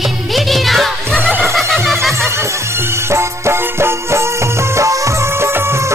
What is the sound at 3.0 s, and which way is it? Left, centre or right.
Music, right.